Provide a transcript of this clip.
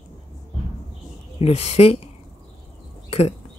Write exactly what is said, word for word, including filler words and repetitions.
Le fait que.